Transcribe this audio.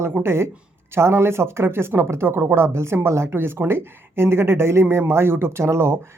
అనుకుంటే ఛానల్ని సబ్స్క్రైబ్ చేసుకున్న ప్రతి ఒక్కరు కూడా బెల్ సింబల్ని యాక్టివ్ చేసుకోండి. ఎందుకంటే డైలీ మేము మా యూట్యూబ్ ఛానల్లో